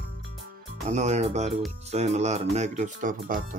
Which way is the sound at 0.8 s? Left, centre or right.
Right.